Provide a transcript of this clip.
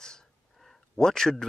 What should